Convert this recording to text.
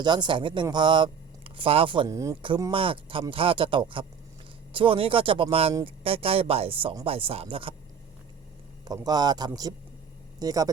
ย้อนแสงนิดนึงพอฟ้าฝนครึ้มมากทำท่าจะตกครับ ช่วงนี้ก็จะประมาณใกล้ๆบ่าย2บ่าย3แล้วครับ ผมก็ทำคลิป นี่ก็เป็น